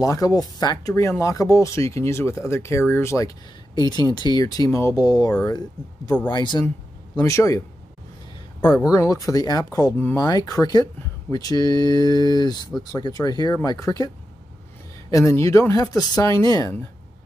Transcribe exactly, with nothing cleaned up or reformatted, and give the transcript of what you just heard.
Unlockable, factory unlockable, so you can use it with other carriers like A T and T or T-Mobile or Verizon. Let me show you. All right, we're gonna look for the app called MyCricket, which is, looks like it's right here, MyCricket. And then you don't have to sign in.